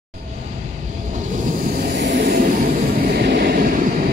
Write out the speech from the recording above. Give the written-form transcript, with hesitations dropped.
(no speech)